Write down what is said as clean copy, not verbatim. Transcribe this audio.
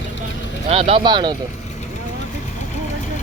હા, દબાણ હતું.